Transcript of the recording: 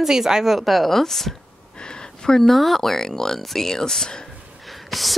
I vote those. For not wearing onesies.